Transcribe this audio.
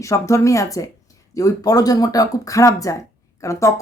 সব ধর্মেই আছে যে ওই পরজন্মটা খুব খারাপ যায়, কারণ তখন।